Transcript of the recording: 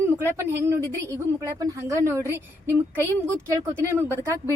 ಮುಕಳೆಪ್ಪನ್ ಹೆಂಗ್ ನೋಡಿದ್ರಿ, ಈಗೂ ಮುಕಳೆಪ್ಪನ್ ಹಂಗ ನೋಡ್ರಿ. ನಿಮ್ ಕೈ ಮುಗಿದ್ ಕೇಳ್ಕೊತೀನಿ, ನಿಮಗ್ ಬದುಕಾಕ್.